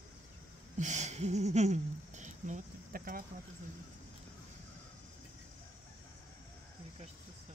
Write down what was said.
Ну вот такова плата за вид. Мне кажется,